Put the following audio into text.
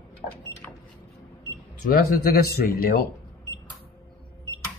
主要是这个水流。